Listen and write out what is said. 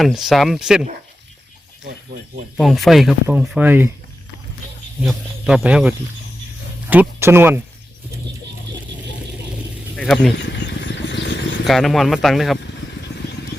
3 เส้น ปองไฟครับปองไฟ นี่ครับต่อไปเราก็ จุดชนวน ไปครับนี่ กาน้ำมันมาตั้งนะครับ